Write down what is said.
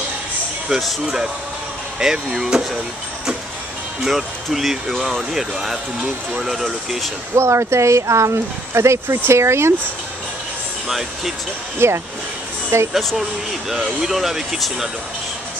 Pursue that avenues and not to live around here though. I have to move to another location. Well, are they fruitarians? My kids? Yeah. That's all we eat. We don't have a kitchen at the house.